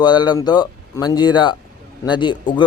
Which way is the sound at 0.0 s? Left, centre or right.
Centre.